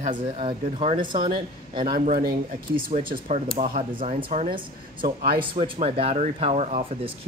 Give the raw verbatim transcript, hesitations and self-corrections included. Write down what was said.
Has a, a good harness on it, and I'm running a key switch as part of the Baja Designs harness. So I switch my battery power off of this key.